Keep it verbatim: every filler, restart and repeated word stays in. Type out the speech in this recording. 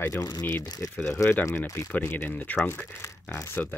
I don't need it for the hood. I'm gonna be putting it in the trunk uh, so that